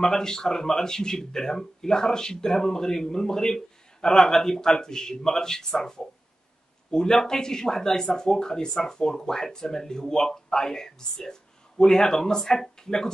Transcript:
ما غاديش تخرج، ما غاديش تمشي بالدرهم. الا خرجتي الدرهم المغربي من المغرب راه غادي يبقى لك في الجيب، ما غاديش تصرفو. ولا لقيتي شي واحد اللي يصرفوا لك غادي يصرفوا لك بواحد الثمن اللي هو طايح بزاف. ولهذا ننصحك الا كنت.